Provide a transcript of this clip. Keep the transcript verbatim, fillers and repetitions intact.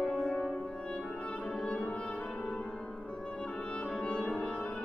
(no speech)